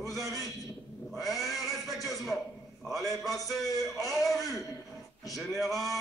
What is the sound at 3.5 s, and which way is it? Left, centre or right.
Speech, left.